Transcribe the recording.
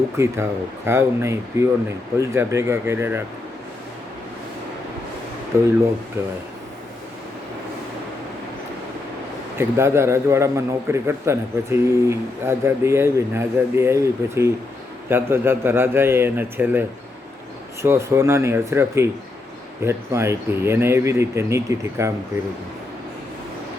દુઃખી થાઓ, ખાવ નહીં, પીઓ નહીં, પૈસા ભેગા કર્યા રાખો, તો એ લોભ કહેવાય. એક દાદા રજવાડામાં નોકરી કરતા ને પછી આઝાદી આવી ને આઝાદી આવી પછી જાતા જાતા રાજાએ એને છેલ્લે 100 સોનાની અશરફી ભેટમાં આપી. એને એવી રીતે નીતિથી કામ કર્યું હતું.